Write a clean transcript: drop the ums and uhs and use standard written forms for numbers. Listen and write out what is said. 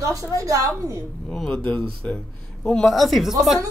Gosta legal, menino. Oh, meu Deus do céu. Assim, você não.